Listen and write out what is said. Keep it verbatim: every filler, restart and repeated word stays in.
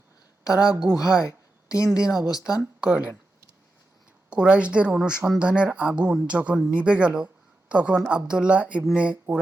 তারা গুহায় তিন দিন অবস্থান করলেন। কুরাইশদের অনুসন্ধানের আগুন যখন নিভে গেল, তখন আবদুল্লাহ ইবনে।